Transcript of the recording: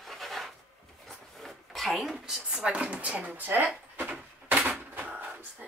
Paint so I can tint it.